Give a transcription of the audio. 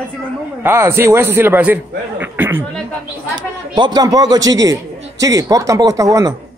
Ah, sí, Hueso sí le va a decir. Pop tampoco, Chiqui. Chiqui, Pop tampoco está jugando.